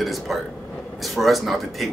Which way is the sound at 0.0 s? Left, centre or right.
Centre.